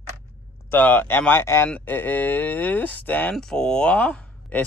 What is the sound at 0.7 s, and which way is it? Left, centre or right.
Speech, centre.